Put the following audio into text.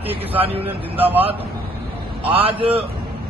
किसान यूनियन जिंदाबाद। आज।